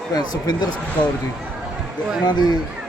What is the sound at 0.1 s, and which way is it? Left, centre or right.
Speech, left.